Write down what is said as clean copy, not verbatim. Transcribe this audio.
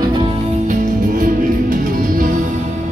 Told me to.